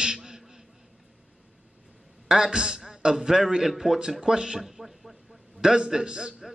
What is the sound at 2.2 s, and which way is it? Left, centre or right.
A man's voice, centre.